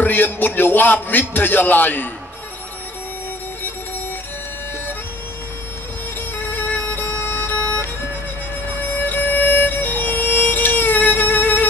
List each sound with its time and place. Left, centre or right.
0.0 s music: left
0.6 s a man's voice: left
6.5 s music: left
9.0 s music: left